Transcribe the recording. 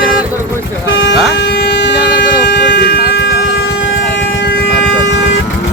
হ্যাঁ, আচ্ছা।